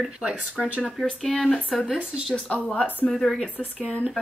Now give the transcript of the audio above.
Like scrunching up your skin. So this is just a lot smoother against the skin.